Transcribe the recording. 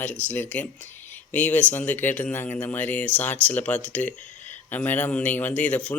இருக்குது சொல்லியிருக்கேன். வீவர்ஸ் வந்து கேட்டிருந்தாங்க இந்த மாதிரி ஷார்ட்ஸில் பார்த்துட்டு, மேடம் நீங்கள் வந்து இதை ஃபுல்.